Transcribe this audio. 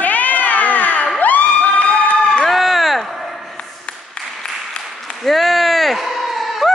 Yeah! Yeah! Yay!